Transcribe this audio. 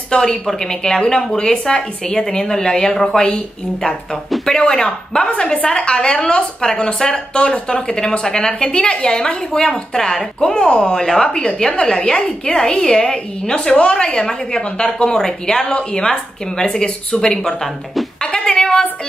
Story porque me clavé una hamburguesa y seguía teniendo el labial rojo ahí intacto. Pero bueno, vamos a empezar a verlos para conocer todos los tonos que tenemos acá en Argentina y además les voy a mostrar cómo la va piloteando el labial y queda ahí, ¿eh? Y no se borra, y además les voy a contar cómo retirarlo y demás, que me parece que es súper importante. Acá tenemos